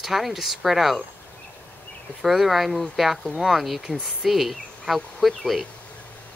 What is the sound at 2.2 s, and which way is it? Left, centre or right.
Speech, centre.